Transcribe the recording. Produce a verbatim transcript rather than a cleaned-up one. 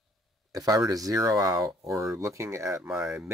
If I were to zero out or looking at my